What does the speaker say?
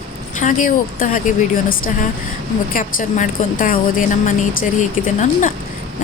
ಹಾಗೆ ಹೋಗ್ತಾ ಹಾಗೆ ವಿಡಿಯೋನು ಸಹ ಕ್ಯಾಪ್ಚರ್ ಮಾಡ್ಕೊತಾ ಹೋದೆ. ನಮ್ಮ ನೇಚರ್ ಹೇಗಿದೆ, ನನ್ನ.